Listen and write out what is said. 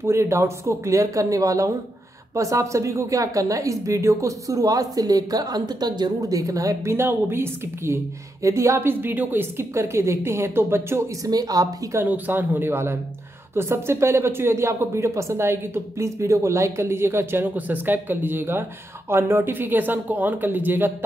पूरे डाउट्स को क्लियर करने वाला हूं। बस आप सभी को क्या करना है, इस वीडियो को शुरुआत से लेकर अंत तक जरूर देखना है, बिना वो भी स्किप किए। यदि आप इस वीडियो को स्किप करके देखते हैं तो बच्चों इसमें आप ही का नुकसान होने वाला है। तो सबसे पहले बच्चों, यदि आपको वीडियो पसंद आएगी तो प्लीज़ वीडियो को लाइक कर लीजिएगा, चैनल को सब्सक्राइब कर लीजिएगा और नोटिफिकेशन को ऑन कर लीजिएगा।